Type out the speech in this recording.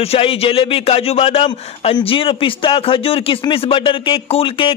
शाही, जलेबी, काजू बादाम, अंजीर, पिस्ता, खजूर, किशमिश, butter cake, cool cake.